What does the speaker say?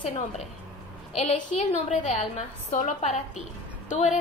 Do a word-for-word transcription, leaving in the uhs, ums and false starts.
Ese nombre. Elegí el nombre de Alma solo para ti. Tú eres.